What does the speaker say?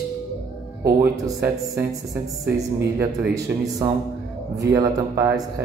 8.766 milha trecho emissão via Latam Pass.